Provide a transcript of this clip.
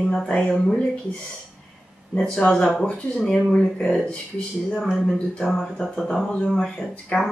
Denk dat dat heel moeilijk is. Net zoals abortus een heel moeilijke discussie is. Dat men doet dat maar, dat dat allemaal zo maar het kan.